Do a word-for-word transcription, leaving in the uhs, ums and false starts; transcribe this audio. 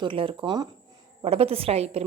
இருக்கோம். வடபத்ரசாயி பெருமாள்.